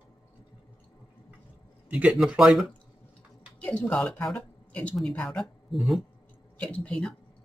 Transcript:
You getting the flavour? Getting some garlic powder, getting some onion powder, getting some peanut.